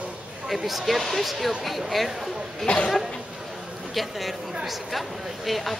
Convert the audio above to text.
Επισκέπτες οι οποίοι ήρθαν και θα έρθουν φυσικά.